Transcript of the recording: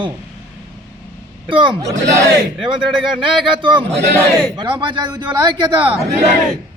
రేవంత్ రెడ్డి గారి నాయకత్వం, గ్రామ పంచాయతీ ఉద్యోగుల ఐక్యత.